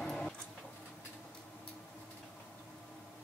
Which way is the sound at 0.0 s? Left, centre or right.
Centre.